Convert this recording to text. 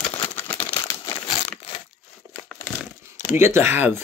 You get to have